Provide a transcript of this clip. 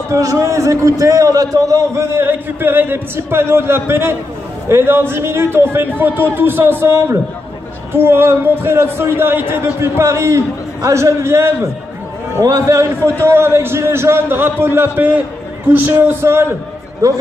Un peu jouer, les écouter. En attendant, venez récupérer des petits panneaux de la paix. Et dans 10 minutes, on fait une photo tous ensemble pour montrer notre solidarité depuis Paris à Geneviève. On va faire une photo avec gilet jaune, drapeau de la paix, couché au sol. Donc